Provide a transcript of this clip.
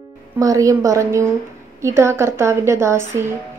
മറിയം പറഞ്ഞു, ഇതാ കർത്താവിന്റെ ദാസി.